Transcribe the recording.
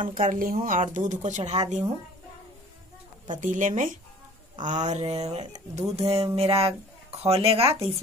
कर ली हूँ और दूध को चढ़ा दी हूँ पतीले में, और दूध मेरा खौलेगा तो।